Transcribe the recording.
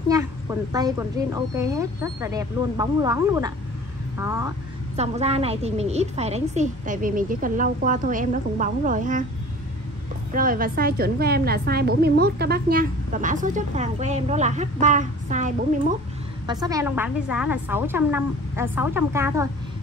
Nha. Quần tây, quần jean ok hết, rất là đẹp luôn, bóng loáng luôn ạ. Đó, dòng da này thì mình ít phải đánh xi, tại vì mình chỉ cần lau qua thôi em nó cũng bóng rồi ha. Rồi và size chuẩn của em là size 41 các bác nha. Và mã số chốt hàng của em đó là H3 size 41. Và shop em đang bán với giá là 600k thôi.